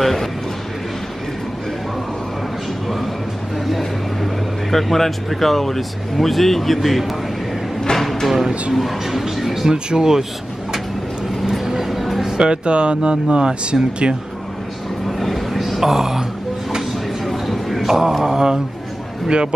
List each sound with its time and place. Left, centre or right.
0.0 s speech: centre
3.6 s speech: centre
8.0 s a sound: centre
8.7 s speech: centre
9.7 s speech: right
11.4 s music: centre
12.4 s speech: right
15.0 s a sound: centre
15.8 s speech: centre
17.3 s a sound: centre
18.2 s speech: right